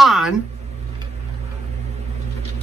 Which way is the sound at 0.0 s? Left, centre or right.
Centre.